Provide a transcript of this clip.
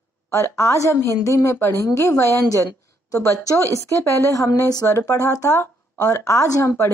और आज हम हिंदी में पढ़ेंगे व्यंजन। तो बच्चों, इसके पहले हमने स्वर पढ़ा था और आज हम पढ़ेंगे।